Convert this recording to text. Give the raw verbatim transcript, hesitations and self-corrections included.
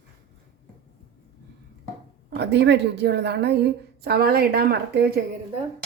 അതീവ രുചിയുള്ളതാണ്. ഈ സവാള ഇടാൻ മറക്കുകയോ ചെയ്യരുത്.